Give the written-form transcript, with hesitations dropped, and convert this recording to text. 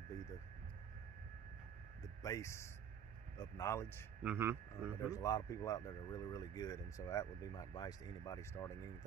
Be the base of knowledge. But there's a lot of people out there that are really, really good, and so that would be my advice to anybody starting anything.